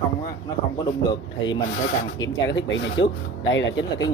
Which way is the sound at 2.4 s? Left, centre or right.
Left.